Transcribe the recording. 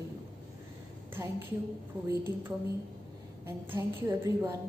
You. Thank you for waiting for me, and thank you everyone.